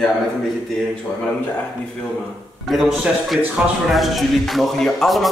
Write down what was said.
Ja, met een beetje teringzooi, maar dan moet je eigenlijk niet filmen. Met ons 6 pits gasfornuis, dus jullie mogen hier allemaal